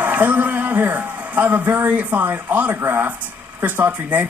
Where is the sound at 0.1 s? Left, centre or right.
Right.